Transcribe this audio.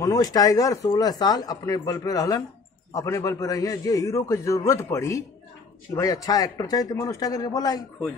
Manoj tiger 16 साल अपने बल पे रहलन, अपने बल पे रही है। जे हीरो के जरूरत पड़ी कि भाई अच्छा एक्टर चाहिए तो मनोज टाइगर के बोलाई।